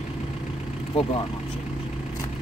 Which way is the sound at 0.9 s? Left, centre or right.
Left.